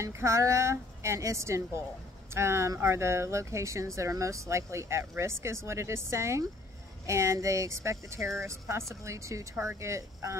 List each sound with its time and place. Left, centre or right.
0.0 s speech: right